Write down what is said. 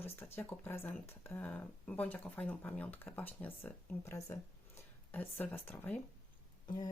Wykorzystać jako prezent bądź jako fajną pamiątkę właśnie z imprezy sylwestrowej.